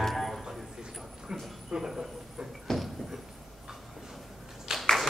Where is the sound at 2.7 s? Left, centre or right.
Centre.